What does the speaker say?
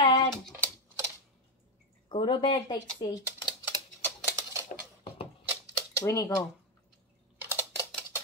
Go to bed, Taxi. Winnie, go.